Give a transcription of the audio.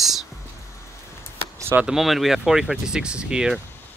So at the moment we have 4 E36s here.